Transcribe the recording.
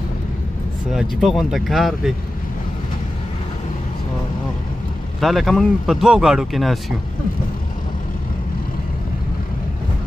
څه عجیبه غونده کار دی. دا لکه موږ په دوو ګاډو کې ناست یو.